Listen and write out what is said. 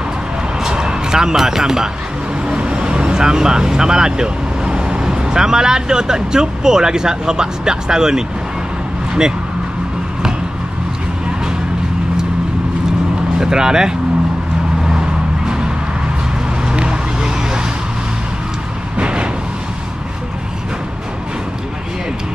Samba, samba. Samba, samba lado. Samba lado tok jupo lagi sebab sedak setaro ni. Ni. Kito try deh.